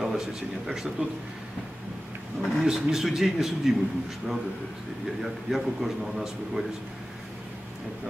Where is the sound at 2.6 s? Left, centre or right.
Centre.